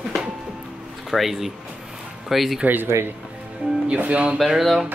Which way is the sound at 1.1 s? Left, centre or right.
Centre.